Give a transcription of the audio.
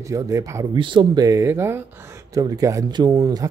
내 바로 윗선배가 좀 이렇게 안 좋은.